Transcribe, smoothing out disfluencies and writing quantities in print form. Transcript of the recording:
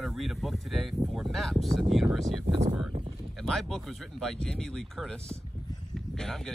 To read a book today for MAPS at the University of Pittsburgh. And my book was written by Jamie Lee Curtis, and I'm going